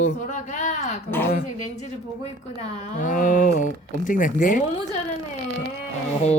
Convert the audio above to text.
돌아가 검정색 렌즈를 보고 있구나. 어, 엄청난데? 너무 잘하네. 어.